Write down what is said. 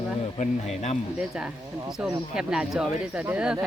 อเพิ่นให้นำ เด้อจ้ะท่านผู้ชมแคปหน้าจอไว้เด้อจ้ะเด้อ